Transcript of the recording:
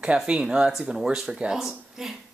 Caffeine. Oh, that's even worse for cats. Oh.